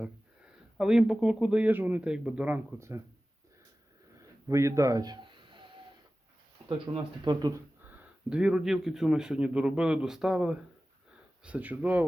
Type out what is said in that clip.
Так. Але їм по кулаку даєш, вони так якби до ранку це виїдають. Так що у нас тепер тут дві роділки, цю ми сьогодні доробили, доставили. Все чудово.